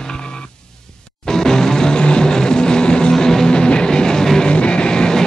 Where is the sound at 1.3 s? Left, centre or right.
Centre.